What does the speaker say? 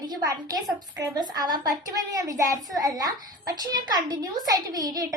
എനിക്ക് 1K subscribers ആവാൻ പറ്റുമെന്ന് ഞാൻ വിചാരിച്ചതല്ല. പക്ഷെ ഞാൻ കണ്ടിന്യൂസ് ആയിട്ട് വീഡിയോ ഇട്ട.